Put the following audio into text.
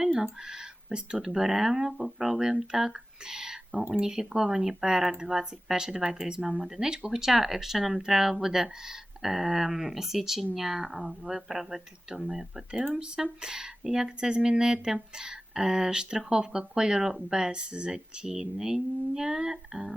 Ось тут беремо, попробуємо так. Уніфіковані пера 21, давайте візьмемо одиничку. Хоча, якщо нам треба буде січення виправити, то ми подивимося, як це змінити. Штриховка кольору без затінення.